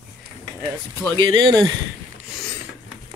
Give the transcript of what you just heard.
Let's plug it in and